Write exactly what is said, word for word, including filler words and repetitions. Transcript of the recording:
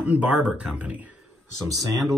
Barber Company. Some sandal.